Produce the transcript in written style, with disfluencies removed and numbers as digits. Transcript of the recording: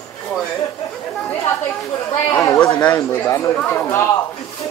Then I think she would have ran. I don't know what the name is, but I know what you're talking about.